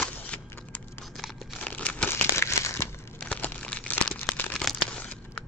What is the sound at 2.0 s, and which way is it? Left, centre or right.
Crumpling, left.